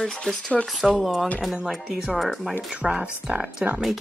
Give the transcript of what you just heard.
This took so long, and then like these are my drafts that did not make